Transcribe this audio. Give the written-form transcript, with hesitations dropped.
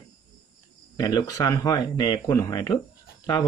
নে লোকচান হয়, নে একো নহয়? এইটো লাভ।